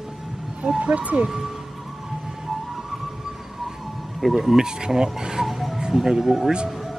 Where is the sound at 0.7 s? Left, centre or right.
Right.